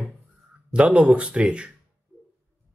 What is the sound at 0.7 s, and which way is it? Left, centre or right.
Speech, centre.